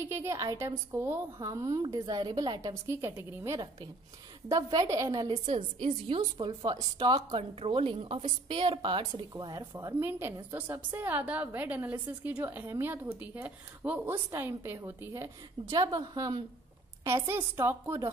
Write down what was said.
तरीके के आइटम्स को हम डिजायरेबल आइटम्स की कैटेगरी में रखते हैं। The WED analysis is useful for stock controlling of spare parts require for maintenance. तो सबसे ज्यादा वेड एनालिसिस की जो अहमियत होती है वो उस टाइम पे होती है जब हम ऐसे स्टॉक को